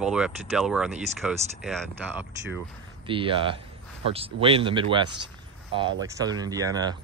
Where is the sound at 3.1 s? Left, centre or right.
Centre.